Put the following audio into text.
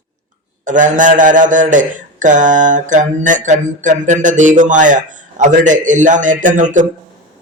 Real Madrid ആരാധകരുടെ കൺകണ്ട ദൈവമായ അവരുടെ എല്ലാ നേട്ടങ്ങൾക്കും.